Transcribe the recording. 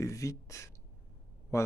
Vite.